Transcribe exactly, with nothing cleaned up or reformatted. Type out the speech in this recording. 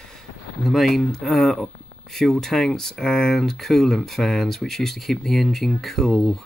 The main uh, fuel tanks and coolant fans, which used to keep the engine cool.